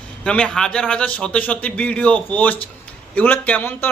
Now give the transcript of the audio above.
আমি হাজার হাজার শত শত ভিডিও পোস্ট এগুলো কেমন।